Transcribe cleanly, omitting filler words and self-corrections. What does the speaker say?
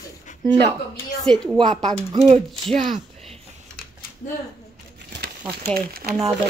No. Sit, łapa. Good job. Okay, another.